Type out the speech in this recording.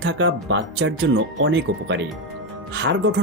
থাকা বাচ্চার জন্য অনেক উপকারী। হাড় গঠন।